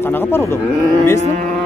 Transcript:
Qanaqa порода bu? Местный?